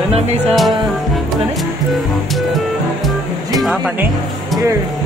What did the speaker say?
Nami sa ano? Ah, kani? Here.